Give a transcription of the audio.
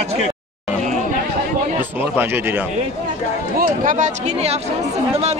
2 сомон 50 дирҳам. Bu кабачки ni yaxshimisiz? Nima?